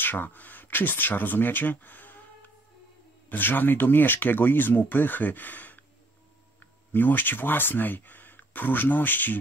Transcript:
Czystsza, rozumiecie? Bez żadnej domieszki, egoizmu, pychy, miłości własnej, próżności.